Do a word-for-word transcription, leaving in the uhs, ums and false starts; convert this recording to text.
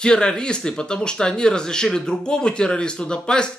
Террористы, потому что они разрешили другому террористу напасть.